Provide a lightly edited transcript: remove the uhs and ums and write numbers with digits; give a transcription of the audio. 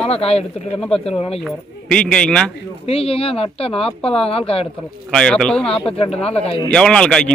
நாளாக காய் எடுத்துட்டு இருக்கோம்னா 10-20 நாளைக்கு வரும். பீக்கங்காய்ங்கண்ணா? பீக்கங்க நட்ட 40 நாள் காய் எடுத்துடலாம். காய் எடுத்துடலாம். 40-42 நாளில் காய். எவ்வளோ நாள் காய்க்குங்க?